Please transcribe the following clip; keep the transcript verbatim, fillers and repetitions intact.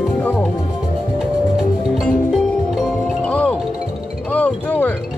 No. Oh, oh, do it.